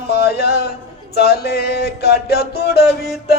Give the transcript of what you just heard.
माया चाले काट्या तोडवीत.